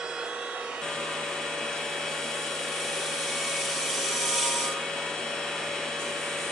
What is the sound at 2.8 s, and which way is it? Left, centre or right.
Helicopter, centre.